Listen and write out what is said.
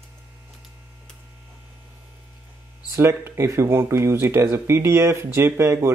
Select if you want to use it as a PDF, JPEG or